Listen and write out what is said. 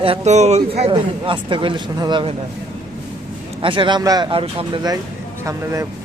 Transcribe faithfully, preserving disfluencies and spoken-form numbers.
এত আস্তে কইলে শোনা যাবে না। আসলে আমরা আরো সামনে যাই, সামনে যাই।